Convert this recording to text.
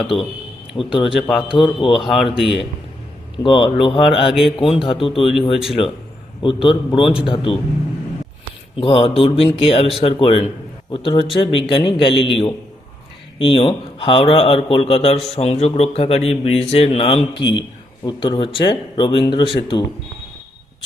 উত্তর হচ্ছে পাথর ও হাড় দিয়ে। গ, লোহার আগে কোন ধাতু তৈরি হয়েছিল? উত্তর ব্রোঞ্জ ধাতু। ঘ, দূরবীন কে আবিষ্কার করেন? উত্তর হচ্ছে বিজ্ঞানী গ্যালিলিও। ইয়, হাওড়া আর কলকাতার সংযোগ রক্ষাকারী ব্রিজের নাম কি? উত্তর হচ্ছে রবীন্দ্র সেতু।